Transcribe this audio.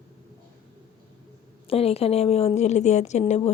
আর এখানে আমি অঞ্জলি দেওয়ার জন্য।